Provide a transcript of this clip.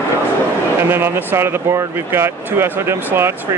And then on this side of the board, we've got two SODIMM slots for